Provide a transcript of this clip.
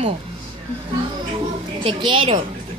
Te quiero.